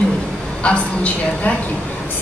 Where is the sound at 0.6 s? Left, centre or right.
Left.